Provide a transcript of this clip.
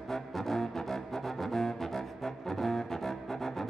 (no speech)